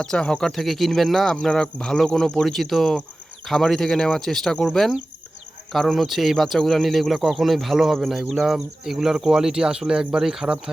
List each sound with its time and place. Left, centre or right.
0.0 s speech: centre
0.5 s speech: centre
1.4 s speech: centre